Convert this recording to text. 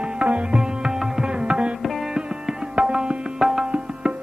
(no speech)